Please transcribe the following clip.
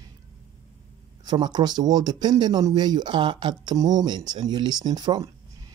From across the world, depending on where you are at the moment and you're listening from.